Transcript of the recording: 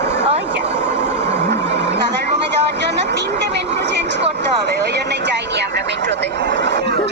ওই যা, দাদার রুমে যাওয়ার জন্য তিনটে মেট্রো চেঞ্জ করতে হবে, ওই জন্যই যাইনি আমরা মেট্রোতে।